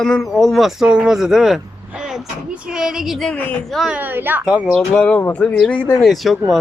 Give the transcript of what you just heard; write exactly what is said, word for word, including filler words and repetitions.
Olmazsa olmazı değil mi? Evet, hiçbir yere gidemeyiz. Öyle. Tabii onlar olmasa bir yere gidemeyiz. Çok mantıklı.